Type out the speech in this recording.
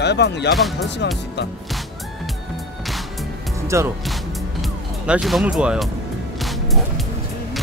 야방 5시간 할 수 있다. 진짜로. 날씨 너무 좋아요.